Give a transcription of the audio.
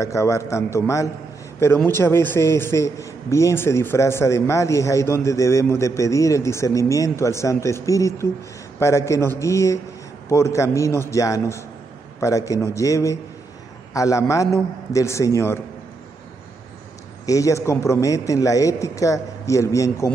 Acabar tanto mal, pero muchas veces ese bien se disfraza de mal y es ahí donde debemos de pedir el discernimiento al Santo Espíritu para que nos guíe por caminos llanos, para que nos lleve a la mano del Señor. Ellas comprometen la ética y el bien común.